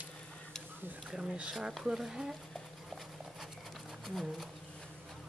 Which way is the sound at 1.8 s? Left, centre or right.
Centre.